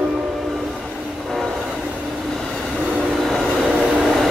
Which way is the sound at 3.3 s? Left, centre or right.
Centre.